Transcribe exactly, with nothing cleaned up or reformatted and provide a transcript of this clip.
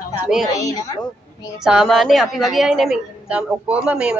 මේ ඔව්. සාමාන්‍ය අපි වගේ අය නෙමෙයි. ඔක්කොම මේ.